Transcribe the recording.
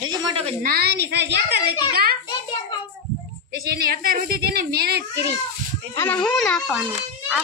હજી મોટો ભાઈ નાની સાઈઝ એક જ હતી કા, પછી એને અત્યાર સુધી તેને મહેનત કરી. આમાં શું નાખવાનું?